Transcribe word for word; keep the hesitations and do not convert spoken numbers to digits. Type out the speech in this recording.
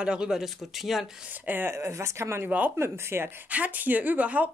Darüber diskutieren, äh, was kann man überhaupt mit dem Pferd? Hat hier überhaupt